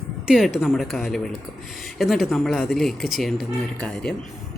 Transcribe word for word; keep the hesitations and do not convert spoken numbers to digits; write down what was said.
കൃത്യമായിട്ട് നമ്മുടെ കാല് വെളുക്കും. എന്നിട്ട് നമ്മൾ അതിലേക്ക് ചെയ്യേണ്ടുന്ന ഒരു കാര്യം.